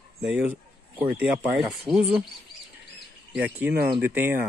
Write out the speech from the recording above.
Daí eu cortei a parte parafuso. E aqui onde tem